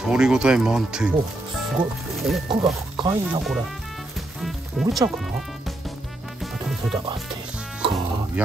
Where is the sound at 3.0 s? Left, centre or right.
Centre.